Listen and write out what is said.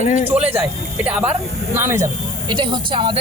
চলে যায়, এটা আবার নামে যাবে। এটাই হচ্ছে আমাদের।